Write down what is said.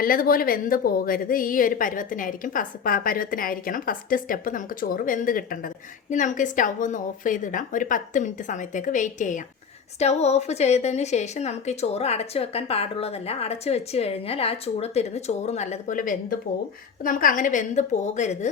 നല്ലതുപോലെ വെന്ത് പോകരുത്. ഈ ഒരു പരുവത്തിനായിരിക്കണം ഫസ്റ്റ് സ്റ്റെപ്പ് നമുക്ക് ചോറ് വെന്ത് കിട്ടേണ്ടത്. ഇനി നമുക്ക് സ്റ്റൗ ഒന്ന് ഓഫ് ചെയ്തിടാം. ഒരു 10 മിനിറ്റ് സമയത്തേക്ക് വെയിറ്റ് ചെയ്യാം. സ്റ്റൗ ഓഫ് ചെയ്തതിന് ശേഷം നമുക്ക് ഈ ചോറ് അടച്ചു വെക്കാൻ പാടുള്ളതല്ല. അടച്ചു വെച്ച് കഴിഞ്ഞാൽ ആ ചൂടത്തിരുന്ന് ചോറ് നല്ലതുപോലെ വെന്ത് പോവും. അപ്പോൾ നമുക്ക് അങ്ങനെ വെന്ത് പോകരുത്.